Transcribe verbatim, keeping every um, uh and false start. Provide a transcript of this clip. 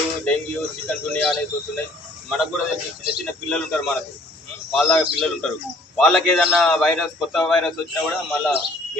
Dengue, chicken గున్యా అనేసి వస్తున్నాయి. మనకు కూడా తెలుసు, చిన్న చిన్న పిల్లలు ఉంటారు మనకు, పాలదాగా పిల్లలు ఉంటారు. వాళ్ళకి ఏదన్నా వైరస్, కొత్త వైరస్ వచ్చినా కూడా మళ్ళీ.